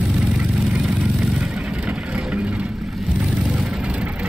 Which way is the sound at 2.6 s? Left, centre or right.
Centre.